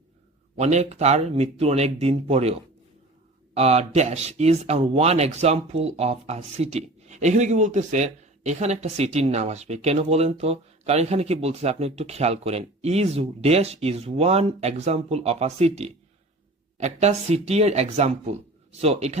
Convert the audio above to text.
অনেক তার মৃত্যুর অনেক দিন পরেও। Dash is one example of a city. এখানে কি বলতেছে? এখানে একটা সিটির নাম আসবে। কেন বলেন তো? কারণ এখানে কি বলতেছে, আপনি একটু খেয়াল করেন, is dash is one example of a city, একটা সিটি এর এক্সাম্পল। সো এখানে।